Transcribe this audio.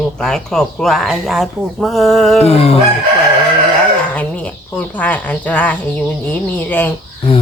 ลูกหลายครอบครัวอายายพูดเมื่อขอให้ช่วยเหลืออย่าให้มีโพยภัยอันตรายให้อยู่ดีมีแรง